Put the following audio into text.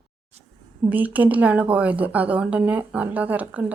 വീക്കെൻഡിലാണ് പോയത്, അതുകൊണ്ട് തന്നെ നല്ല തിരക്കുണ്ട്.